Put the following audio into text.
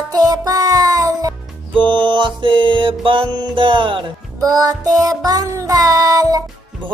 তে फल। ब से बंदर। ब ते बंदर।